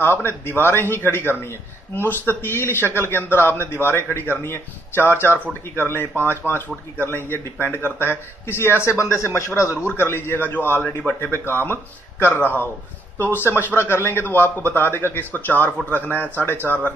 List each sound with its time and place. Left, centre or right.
0.0 s a man's voice: left
9.8 s a man's voice: left
13.7 s a man's voice: left
16.5 s speech: right